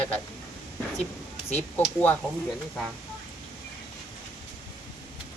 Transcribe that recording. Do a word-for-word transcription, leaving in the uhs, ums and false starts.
ก็ สิบสิบกว่าๆของเดือนเมษา